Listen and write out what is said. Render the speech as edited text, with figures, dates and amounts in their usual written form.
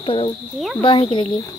बाहे के लगी।